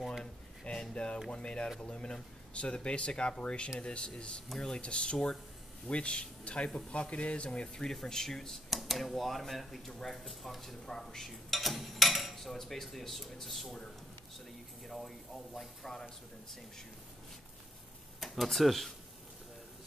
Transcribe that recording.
One and one made out of aluminum. So the basic operation of this is merely to sort which type of puck it is, and we have three different chutes, and it will automatically direct the puck to the proper chute. So it's basically a sorter, so that you can get all like products within the same chute. That's it.